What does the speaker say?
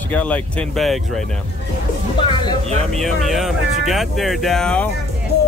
She got like 10 bags right now. Yum, yum, yum. What you got there, Dow?